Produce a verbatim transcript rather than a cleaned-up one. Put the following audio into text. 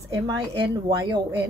M I N Y O N.